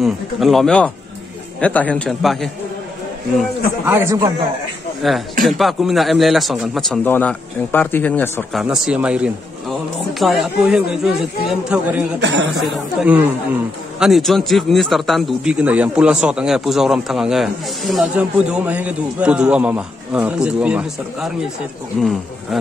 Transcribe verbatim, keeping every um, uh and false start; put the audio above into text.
An lom yo heta hian thian pa hi. Um a ke chung kon to. Eh thian pa kumina M L A election kan hmachhawn dawn a, eng party hian nge sarkar na C M I rin? Tlai a pu hian kai chuan Z P M tho ka ring ka ta se lo. Um um ani chuan Chief Minister tan du bik nei em, Pu Lalsawta nge Pu Zoramthanga nge? Tuna chuan Pu Duhawma hi ka duh ber. Pu Duhawma ma. Pu Duhawma. Sarkar nge se. Um.